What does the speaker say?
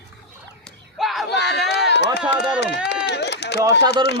অসাধারণ, অসাধারণ।